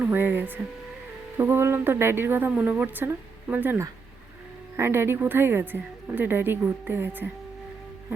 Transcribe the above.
হয়ে গেছে। তোকে বললাম তোর ড্যাডির কথা মনে পড়ছে না? বলছে না। হ্যাঁ, ড্যাডি কোথায় গেছে? বলছে ড্যাডি ঘুরতে গেছে।